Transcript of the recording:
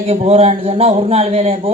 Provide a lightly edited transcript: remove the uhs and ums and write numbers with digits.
போறான்னு சொன்னா ஒரு நாள் வேலையை.